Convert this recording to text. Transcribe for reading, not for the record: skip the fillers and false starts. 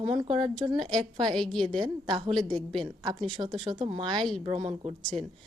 ভ্রমণ করার জন্য এক পা এগিয়ে দেন, তাহলে দেখবেন আপনি শত শত মাইল ভ্রমণ করছেন।